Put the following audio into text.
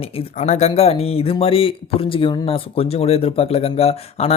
ஆனால் கங்கா, நீ இது மாதிரி புரிஞ்சுக்கணும்னு நான் கொஞ்சம் கூட எதிர்பார்க்கல கங்கா. ஆனால்